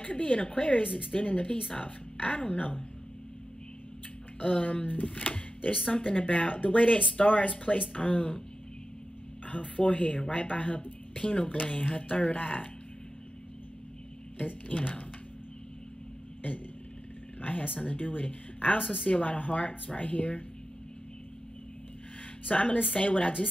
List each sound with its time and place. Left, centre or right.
0.0 s speech: left
4.4 s speech: left
7.2 s speech: left
9.5 s speech: left
11.6 s speech: left
14.4 s speech: left
17.4 s a sound: left
17.7 s speech: left
22.5 s speech: left